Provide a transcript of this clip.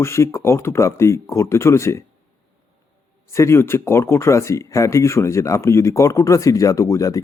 আকস্মিক অর্থপ্রাপ্তি ঘটতে চলেছে, সেটি হচ্ছে কর্কট রাশি। হ্যাঁ, ঠিকই শুনেছেন, আপনি যদি কর্কট রাশির জাতক ও জাতিকা।